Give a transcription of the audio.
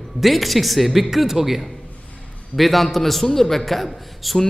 देख ठीक से विकृत हो गया। वेदांत में सुंदर व्याख्या सुनने।